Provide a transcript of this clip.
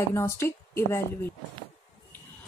Diagnostic evaluation.